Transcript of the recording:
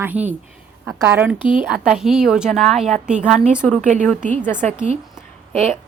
नाही, कारण की आता ही योजना या तिघांनी सुरू केली होती, जसं की.